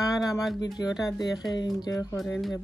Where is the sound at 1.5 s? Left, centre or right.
Centre.